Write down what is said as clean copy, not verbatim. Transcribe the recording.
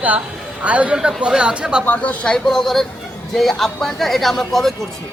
আয়োজনটা কবে আছে বা পারদর্শ শাহী পোলাওঘরের যে আপ্যায়নটা এটা আমরা কবে করছি।